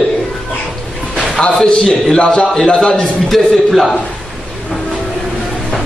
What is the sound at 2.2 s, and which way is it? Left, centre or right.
Speech, left.